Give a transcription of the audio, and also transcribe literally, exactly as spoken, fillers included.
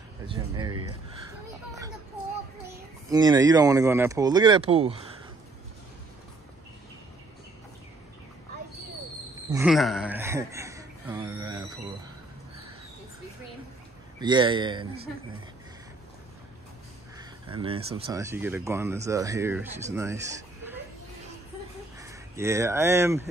A gym area. Can we go in the pool, please? You know, you don't want to go in that pool. Look at that pool. I do. Nah. I don't go in that pool. Needs to be clean. Yeah, yeah. And then sometimes you get iguanas out here, which is nice. Yeah, I am.